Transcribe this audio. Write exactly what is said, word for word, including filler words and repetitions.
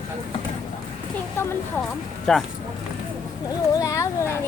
สิงโตมันผอม จ้ะ หนูรู้แล้วดูอะไร.